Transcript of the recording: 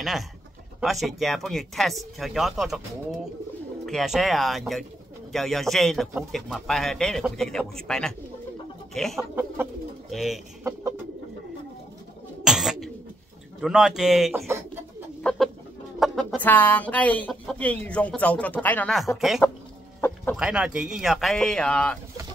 Nè, bác sĩ cha phong như test cho gió to cho cú thì sẽ giờ giờ dê là cú chực mà bay đấy là cú chực là cú bay nè. Ok, tụi nó chỉ sang cái yên rong dầu cho tụi cái nó nè. Ok, tụi cái nó chỉ yên cái.